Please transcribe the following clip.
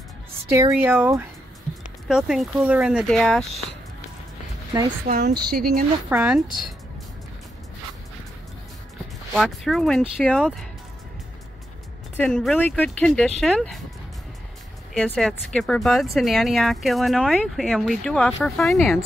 Stereo, built-in cooler in the dash, nice lounge seating in the front, walk-through windshield. It's in really good condition. Is at Skipper Bud's in Antioch, Illinois, and we do offer finance.